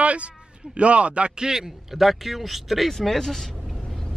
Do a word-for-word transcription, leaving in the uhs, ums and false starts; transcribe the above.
E ó, daqui, daqui uns três meses.